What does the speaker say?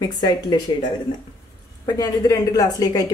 Mix ആയിട്ടുള്ള ഷെയ്ഡാണ് വരുന്നത്. അപ്പോൾ ഞാനിത് രണ്ട് ഗ്ലാസ്സിലേക്കായിട്ട്